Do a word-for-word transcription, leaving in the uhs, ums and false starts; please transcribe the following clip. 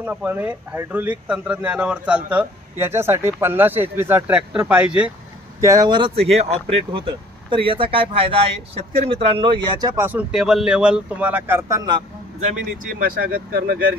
पूर्णपणे हायड्रोलिक तंत्रज्ञानावर चालतं. याच्यासाठी पन्नास एच पीचा ट्रॅक्टर पाहिजे, त्यावरच हे ऑपरेट होतं. तर याचा काय फायदा आहे शेतकरी मित्रांनो, याच्यापासून टेबल लेवल तुम्हाला करताना जमिनीची मशागत करणं गरजेचं.